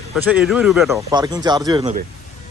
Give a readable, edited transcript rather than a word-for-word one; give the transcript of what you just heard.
പക്ഷേ 70 രൂപ കേട്ടോ പാർക്കിംഗ് ചാർജ് വരുന്നത്.